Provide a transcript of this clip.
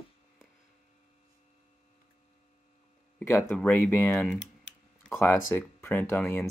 We got the Ray-Ban classic print on the